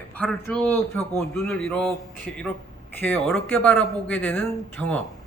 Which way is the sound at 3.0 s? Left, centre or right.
Centre.